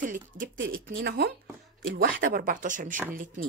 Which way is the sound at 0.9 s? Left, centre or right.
Right.